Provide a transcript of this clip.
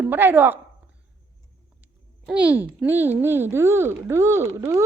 บ่ได้ดอก นี่ นี่ นี่ ดื้อ ดื้อ ดื้